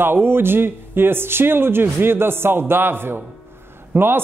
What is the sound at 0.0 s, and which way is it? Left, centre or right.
A man's voice, right.